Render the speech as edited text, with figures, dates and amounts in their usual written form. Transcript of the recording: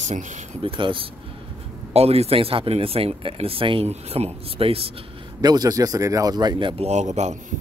Because all of these things happen in the same, come on, space. That was just yesterday that I was writing that blog about.